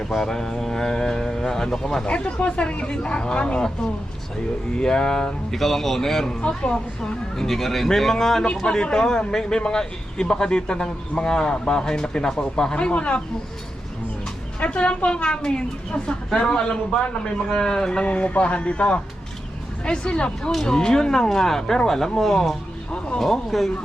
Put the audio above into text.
Parang ano ka man, oh. Ito po, sarili na amin to. Sa'yo iyan. Ikaw ang owner, Opo, ako po. hindi ka renter. May mga ano ka pa Hindi po ako dito? May mga iba ka dito ng mga bahay na pinapaupahan mo? Ay, wala po. Ito lang po ang amin. Pero alam mo ba na may mga nangungupahan dito? Eh, sila po yun. Yun na nga. Pero alam mo. Oo. Okay.